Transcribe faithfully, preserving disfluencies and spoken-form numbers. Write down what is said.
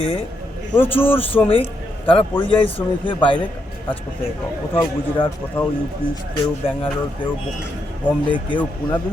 প্রচুর শ্রমিক, তারা পরিযায়ী শ্রমিক হয়ে বাইরে কাজ করতে যেত, কোথাও গুজরাট, কোথাও ইউপি, কেউ ব্যাঙ্গালোর, কেউ বম্বে, কেউ পুনা।